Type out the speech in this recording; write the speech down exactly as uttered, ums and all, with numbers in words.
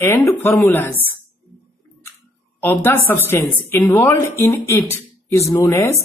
And formulas of the substance involved in it is known as.